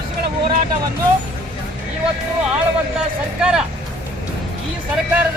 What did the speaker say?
ವರ್ಷಗಳ ಹೋರಾಟವನ್ನು ಇವತ್ತು ಆಳುವಂತ ಸರ್ಕಾರ, ಈ ಸರ್ಕಾರದ.